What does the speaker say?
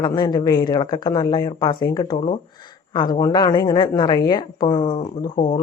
നടന്ന് എന്റെ വേരുകൾക്കൊക്കെ നല്ല എയർ പാസിങ് കിട്ടുള്ളൂ. അതുകൊണ്ടാണ് ഇങ്ങനെ നിറയെ ഹോൾ.